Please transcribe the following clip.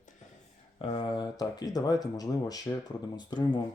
Так, і давайте, можливо, ще продемонструємо.